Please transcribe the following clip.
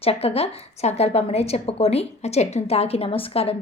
చక్కగా సంకల్పం అనేది చెప్పుకొని ఆ చెట్టును తాకి నమస్కారం.